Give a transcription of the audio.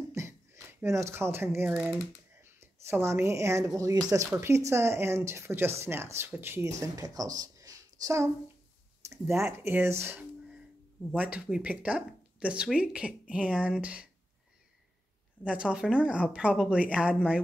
even though it's called Hungarian salami. And we'll use this for pizza and for just snacks with cheese and pickles. So that is what we picked up this week, and that's all for now. I'll probably add my